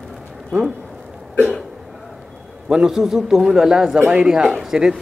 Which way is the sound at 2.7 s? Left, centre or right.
Centre.